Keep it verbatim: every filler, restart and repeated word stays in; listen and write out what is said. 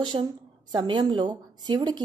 ప్రదోషం సమయంలో శివుడికి.